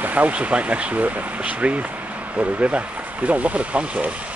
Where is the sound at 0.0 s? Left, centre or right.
Right.